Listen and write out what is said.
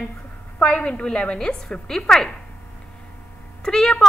5 into 11 is 55. 3 upon